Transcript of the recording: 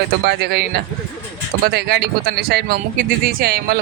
તો બાજે ગઈ ના. તો બધાય ગાડી પોતાની સાઈડમાં મૂકી દીધી છે. અહીં.